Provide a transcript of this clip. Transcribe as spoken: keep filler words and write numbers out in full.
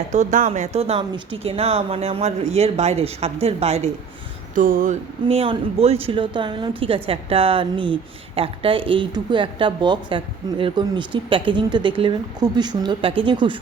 এত দাম, এত দাম, মিষ্টি কেনা মানে আমার ইয়ের বাইরে, সাধ্যের বাইরে। তো মেয়ে বলছিল, তো আমি বললাম ঠিক আছে একটা নিই। একটা এইটুকু একটা বক্স, এক এরকম মিষ্টি, প্যাকেজিংটা দেখলে খুবই সুন্দর, প্যাকেজিং খুব।